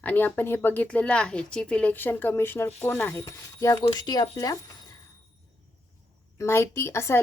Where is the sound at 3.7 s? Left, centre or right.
Left.